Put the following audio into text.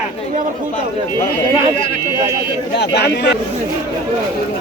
তুমি আবার।